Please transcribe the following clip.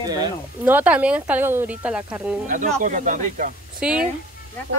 No, también está algo durita la carne. Las dos cosas tan ricas. Sí.